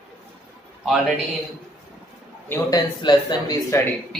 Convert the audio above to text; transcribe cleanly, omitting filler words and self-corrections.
Already in Newton's lesson we studied. P.